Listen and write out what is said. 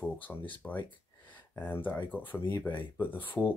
Forks on this bike that I got from eBay, but the fork